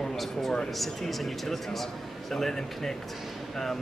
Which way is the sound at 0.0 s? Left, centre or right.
Centre.